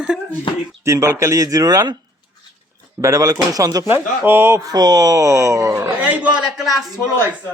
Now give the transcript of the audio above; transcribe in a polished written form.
3 বল খেলিয়ে 0 রান, ব্যাটে বলে কোনো সংযোগ নাই। ও 4। এই বল এক ক্লাস 16।